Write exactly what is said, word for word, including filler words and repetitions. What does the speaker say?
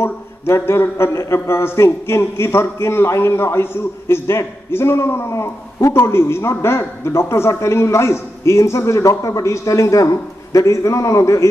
That their uh, uh, uh, thing, kin, Keith or kin lying in the I C U is dead. He said, no, no, no, no, no. Who told you? He's not dead. The doctors are telling you lies. He himself is a doctor, but he is telling them that he, no, no, no, he